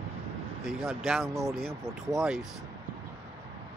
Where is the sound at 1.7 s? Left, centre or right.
Centre.